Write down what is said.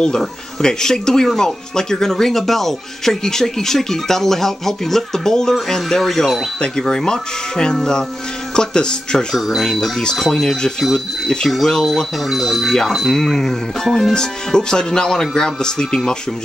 Okay, shake the Wii Remote like you're gonna ring a bell. Shaky, shaky, shaky. That'll help you lift the boulder, and there we go. Thank you very much. And collect this treasure, I mean, these coinage, if you will, and yeah, coins. Oops, I did not want to grab the sleeping mushroom.